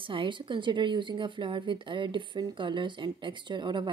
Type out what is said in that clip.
Side. So consider using a flower with different colors and texture or a